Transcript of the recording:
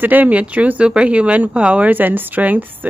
To them your true superhuman powers and strengths.